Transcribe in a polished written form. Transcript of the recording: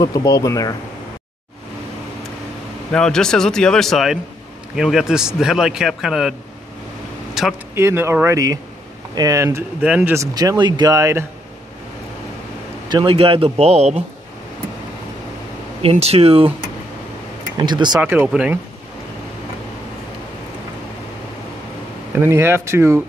Slip the bulb in there. Now, just as with the other side, again, we got the headlight cap kind of tucked in already, and then just gently guide the bulb into the socket opening. And then you have to